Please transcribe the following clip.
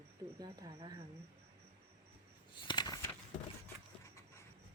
Tu yathārahaṃ.